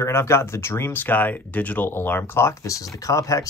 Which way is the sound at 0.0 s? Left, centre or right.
Left.